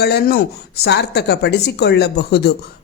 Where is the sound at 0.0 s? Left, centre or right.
Left.